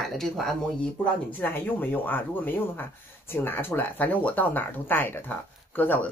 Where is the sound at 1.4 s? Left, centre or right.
Left.